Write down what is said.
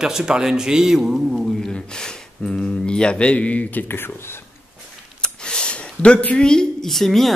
Aperçu par l'ENGI où il y avait eu quelque chose. Depuis, il s'est mis